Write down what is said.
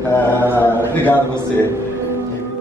Ah, obrigado você.